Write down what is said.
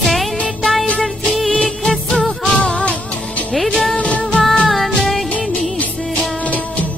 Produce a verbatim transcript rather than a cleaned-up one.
સેનિટાઈઝરથી ઘસું હાથ, હે રમવા નહીં નિસરા.